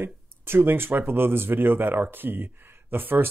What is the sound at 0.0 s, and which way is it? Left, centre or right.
Speech, right.